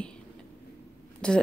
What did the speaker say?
Does it